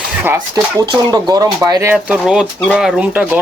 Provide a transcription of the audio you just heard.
আজকে প্রচন্ড গরম, বাইরে এত রোদ, পুরা রুমটা গরম।